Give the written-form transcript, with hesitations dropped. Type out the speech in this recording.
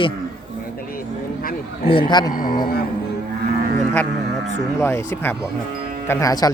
หมื่นพัน หมื่นพันครับ สูง115บวกครับกันหาชา